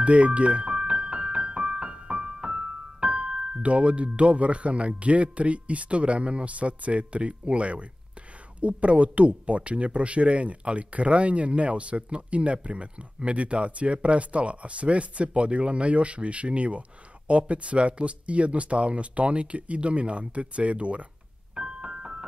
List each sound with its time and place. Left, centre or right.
0.0 s speech: right
0.7 s piano: right
3.6 s speech: right
21.5 s keyboard: right